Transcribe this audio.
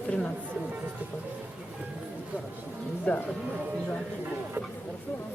13 выступать. Да.